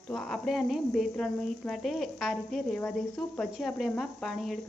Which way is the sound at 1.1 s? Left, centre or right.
Centre.